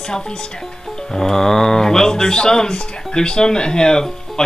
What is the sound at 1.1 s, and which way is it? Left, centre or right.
Speech, centre.